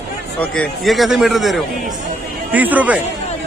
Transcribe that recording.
Okay, ये कैसे metre दे रहे हो? 30 रुपए।